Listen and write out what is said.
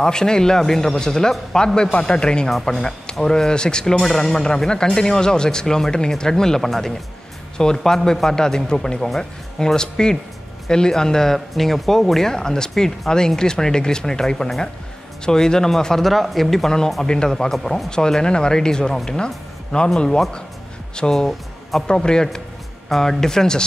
ஆப்ஷனே இல்லை அப்படின்ற பட்சத்தில் பார்ட் பை பார்ட்டாக ட்ரைனிங் பண்ணுங்கள். ஒரு 6 கிலோமீட்டர் ரன் பண்ணுறேன் அப்படின்னா கண்டினியூஸாக ஒரு 6 கிலோமீட்டர் நீங்கள் த்ரெட்மில்லில் பண்ணாதீங்க. ஸோ ஒரு பார்ட் பை பார்ட்டாக அதை இம்ப்ரூவ் பண்ணிக்கோங்க. உங்களோட ஸ்பீட் அந்த நீங்கள் போகக்கூடிய அந்த ஸ்பீட் அதை இன்க்ரீஸ் பண்ணி டெக்ரீஸ் பண்ணி ட்ரை பண்ணுங்கள். ஸோ இதை நம்ம ஃபர்தராக எப்படி பண்ணணும் அப்படின்றத பார்க்க போகிறோம். ஸோ அதில் என்னென்ன வெரைட்டிஸ் வரும் அப்படின்னா normal walk, so appropriate differences.